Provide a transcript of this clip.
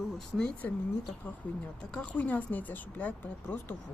Сниться мені така хуйня. Така хуйня сниться, що, блядь, просто.